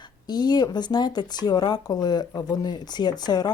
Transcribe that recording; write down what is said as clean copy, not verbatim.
І ви знаєте, ці оракули, цей оракул.